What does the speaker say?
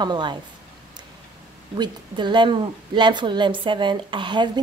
Come alive. With the Lemfo Lem 7, I have been